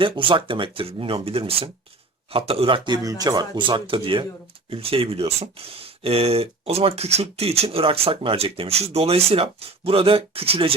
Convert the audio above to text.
Uzak demektir. Bilmiyorum, bilir misin? Hatta Irak diye bir ülke var. Uzakta diye. Biliyorum. Ülkeyi biliyorsun. O zaman küçülttüğü için Iraksak mercek demişiz. Dolayısıyla burada küçülecek.